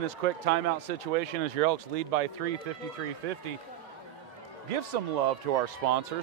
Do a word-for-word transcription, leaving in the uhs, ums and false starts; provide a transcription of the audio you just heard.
This quick timeout situation as your Elks lead by three, fifty-three fifty. Give some love to our sponsors.